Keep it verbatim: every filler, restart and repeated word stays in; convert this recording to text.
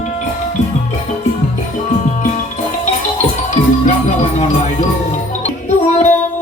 รับรางวัลออนไลน์ด้วย ตัวลง